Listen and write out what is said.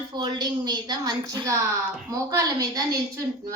Folding మీద మంచిగా మోకాళ్ళ మీద నిల్చు.